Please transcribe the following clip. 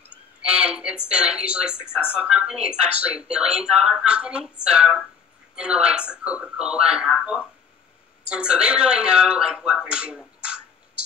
And it's been a hugely successful company. It's actually a billion-dollar company, so in the likes of Coca-Cola and Apple. And so they really know like what they're doing.